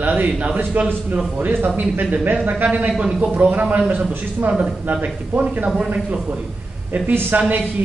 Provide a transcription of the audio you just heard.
Δηλαδή να βρίσκει όλες τις πληροφορίες, θα μείνει 5 μέρες, να κάνει ένα εικονικό πρόγραμμα μέσα από το σύστημα, να τα εκτυπώνει και να μπορεί να κυκλοφορεί. Επίσης, αν έχει